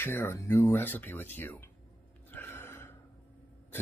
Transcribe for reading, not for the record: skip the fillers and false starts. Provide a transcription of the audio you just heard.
Share a new recipe with you.